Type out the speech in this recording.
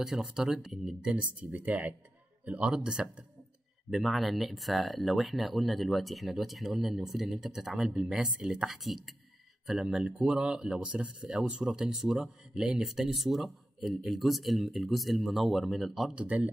دلوقتي نفترض ان ال density بتاعه الأرض ثابتة، بمعنى ان فلو إحنا قلنا دلوقتي إحنا قلنا ان المفروض ان انت بتتعامل بال mass اللي تحتيك. فلما الكورة لو بصينا في أول صوره وتاني صوره، نلاقي ان في تاني صوره الجزء المنور من الأرض ده اللي.